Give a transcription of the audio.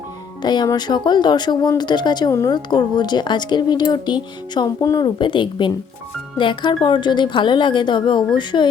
তাই আমার সকল দর্শক বন্ধুদের কাছে অনুরোধ করব যে আজকের ভিডিওটি সম্পূর্ণরূপে দেখবেন। দেখার পর যদি ভালো লাগে তবে অবশ্যই।